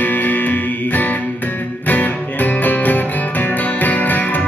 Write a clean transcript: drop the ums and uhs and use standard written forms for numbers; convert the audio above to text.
Back down.